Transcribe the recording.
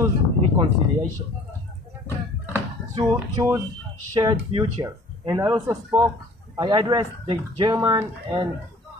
Reconciliation, to choose shared future. And I also spoke, I addressed the German and